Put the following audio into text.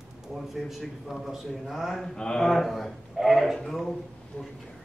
All in favor signify by saying aye. Aye. Opposed, no. Motion carried.